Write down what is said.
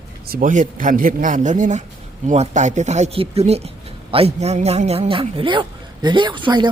สิบ่เฮ็ดทันเฮ็ดงานแล้วนี่นะ มัวตายแต่ถ่ายคลิปอยู่นี่ ไป ย่าง ย่าง ย่าง ย่าง เร็วๆ เร็วๆ สวยแล้ว